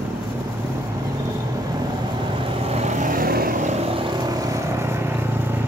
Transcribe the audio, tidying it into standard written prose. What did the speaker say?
(no speech)